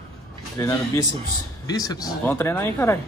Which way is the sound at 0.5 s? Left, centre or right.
Centre.